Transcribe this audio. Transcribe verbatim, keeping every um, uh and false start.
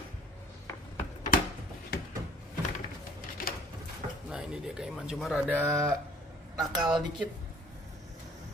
Nah ini dia Kaiman, cuma rada nakal dikit.